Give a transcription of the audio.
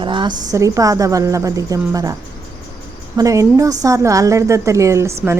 శ్రీపాద వల్లభ దిగంబర. మనం ఎన్నోసార్లు అల్లరి దత్త లీలలు.